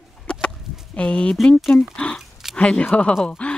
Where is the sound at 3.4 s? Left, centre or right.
Left.